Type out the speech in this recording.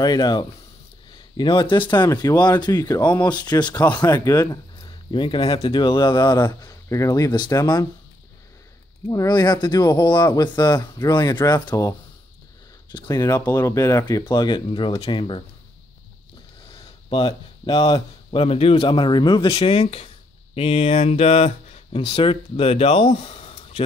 Right out. You know, at this time, if you wanted to, you could almost just call that good. You ain't going to have to do a lot of, if you're going to leave the stem on, you won't really have to do a whole lot with drilling a draft hole. Just clean it up a little bit after you plug it and drill the chamber. But now what I'm going to do is I'm going to remove the shank and insert the dowel.